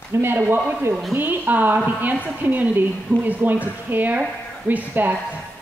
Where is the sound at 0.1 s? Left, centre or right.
Right.